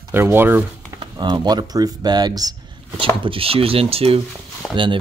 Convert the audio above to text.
They're waterproof bags that you can put your shoes into. And then